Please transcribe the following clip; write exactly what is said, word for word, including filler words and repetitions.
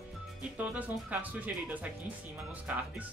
E todas vão ficar sugeridas aqui em cima nos cards.